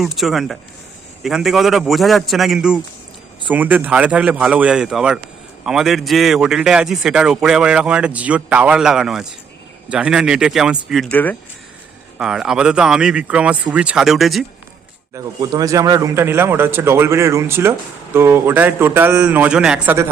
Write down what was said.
উঠছে ওখানটায়। এখান থেকে অতটা বোঝা যাচ্ছে না, কিন্তু সমুদ্রের ধারে থাকলে ভালো বোঝা যেত। আবার আমাদের যে হোটেলটায় আছি সেটার ওপরে আবার এরকম একটা জিও টাওয়ার লাগানো আছে, জানি না নেটে কেমন স্পিড দেবে। আর আপাতত আমি, বিক্রম আর সুবীর ছাদে উঠেছি। দেখো, প্রথমে যে আমরা রুমটা নিলাম ওটা হচ্ছে ডবল বেডের রুম ছিল, তো ওটায় টোটাল 9 জন একসাথে।